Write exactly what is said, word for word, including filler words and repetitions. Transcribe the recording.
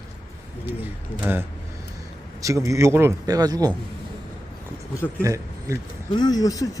이게 있고. 예. 지금 요- 요거를 빼가지고 어떻게? 예, 일, 그냥 이거 쓰지.